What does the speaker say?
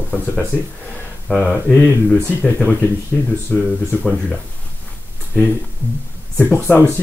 En train de se passer. Et le site a été requalifié de ce point de vue-là. Et c'est pour ça aussi.